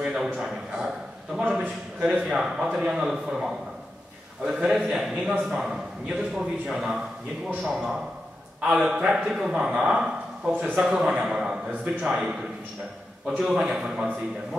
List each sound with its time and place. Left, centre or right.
0.1 s a man's voice: centre
1.5 s a man's voice: right
2.2 s a man's voice: centre
13.4 s a man's voice: centre